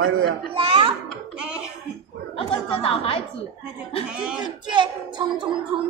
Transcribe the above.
来啊！啊，我这老孩子，就冲冲冲。